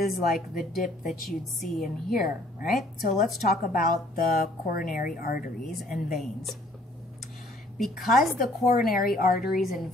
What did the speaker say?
Is like the dip that you'd see in here, right? So let's talk about the coronary arteries and veins. Because the coronary arteries and